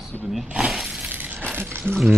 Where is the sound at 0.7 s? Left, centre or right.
Centre.